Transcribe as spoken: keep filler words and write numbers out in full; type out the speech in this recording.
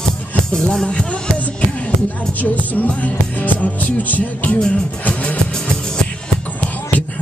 Well, I'm a high as a kite, and I just might start to check you out. And I go walking.